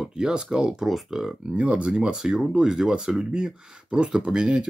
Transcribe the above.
Я сказал просто, не надо заниматься ерундой, издеваться людьми, просто поменяйте.